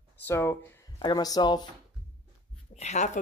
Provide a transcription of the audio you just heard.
So I got myself half a